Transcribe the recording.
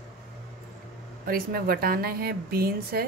और इसमें वटाना है, बीन्स है।